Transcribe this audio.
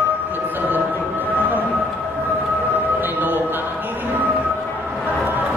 เปรียบเสมือนหนึ่ง ในโลกนี้